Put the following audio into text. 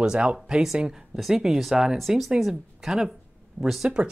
Was outpacing the CPU side, and it seems things have kind of reciprocated.